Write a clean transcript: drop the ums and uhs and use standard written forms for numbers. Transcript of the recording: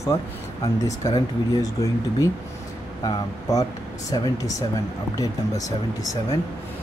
Far, and this current video is going to be part 77, update number 77.